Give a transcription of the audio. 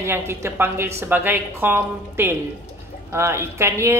Yang kita panggil sebagai combtail. Ikan dia.